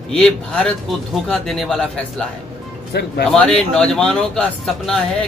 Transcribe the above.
ये भारत को धोखा देने वाला फैसला है। सर, हमारे नौजवानों का सपना है।